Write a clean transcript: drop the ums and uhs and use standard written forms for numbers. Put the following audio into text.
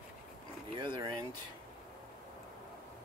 On the other end.